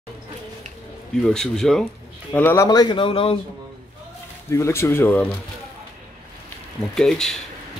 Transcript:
Die wil ik sowieso. Maar laat maar liggen, no, no. Die wil ik sowieso hebben. Allemaal cakes.